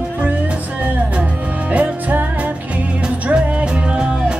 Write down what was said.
Prison, and time keeps dragging on.